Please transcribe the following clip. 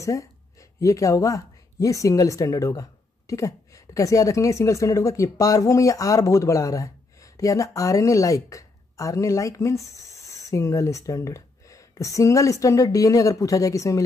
है, ये क्या होगा, ये सिंगल स्टैंडर्ड होगा, ठीक है। तो कैसे याद रखेंगे सिंगल स्टैंडर्ड होगा कि पार्वो में ये आर बहुत बड़ा आ रहा है, तो यार ना RNA like means single standard. तो single standard DNA अगर पूछा जाए किसमें मिलेगा?